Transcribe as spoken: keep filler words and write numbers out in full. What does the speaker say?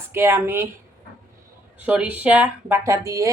আজকে আমি সরিষা বাটা দিয়ে।